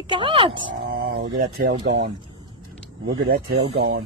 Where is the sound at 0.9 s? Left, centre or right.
Right.